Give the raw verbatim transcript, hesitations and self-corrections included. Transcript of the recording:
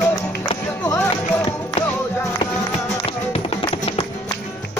Columpio, columpio ya.